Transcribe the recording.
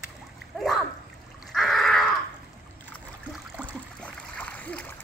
Run. Ah!